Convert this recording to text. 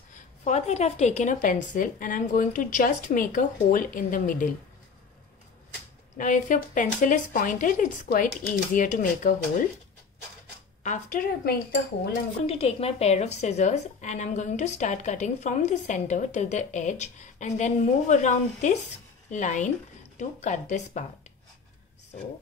For that, I've taken a pencil and I'm going to just make a hole in the middle. Now if your pencil is pointed, it's quite easier to make a hole. After I make the hole, I'm going to take my pair of scissors and I'm going to start cutting from the center till the edge and then move around this line to cut this part. So